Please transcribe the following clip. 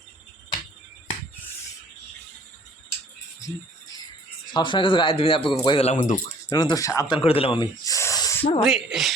সবসময় কিছু গায়ে দিবি না, আপনাকে কয়ে দিলাম কিন্তু, কিন্তু সাবধান করে দিলাম আমি।